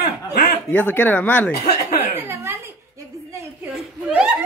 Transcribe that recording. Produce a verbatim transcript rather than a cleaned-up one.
Y eso quiere la Marley. La Marley. Y a Cristina yo quiero el culo.